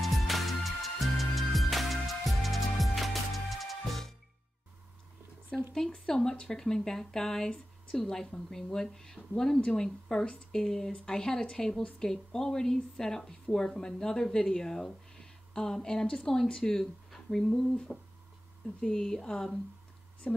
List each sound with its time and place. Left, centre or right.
0.0 s music: centre
5.8 s a woman's voice: centre
9.6 s a woman's voice: left